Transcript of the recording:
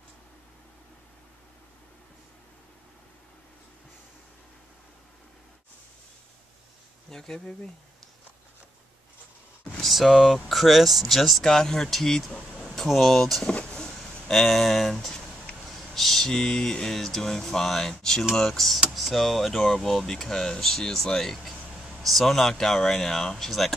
You okay, baby? So Chris just got her teeth pulled and she is doing fine. She looks so adorable because she is like so knocked out right now. She's like,